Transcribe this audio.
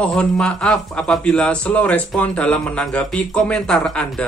Mohon maaf apabila slow respon dalam menanggapi komentar Anda.